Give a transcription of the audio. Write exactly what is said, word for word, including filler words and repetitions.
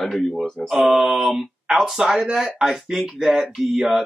I knew you was gonna say. Um, outside of that, I think that the uh,